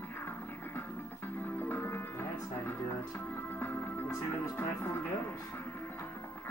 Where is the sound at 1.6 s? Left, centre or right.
Left.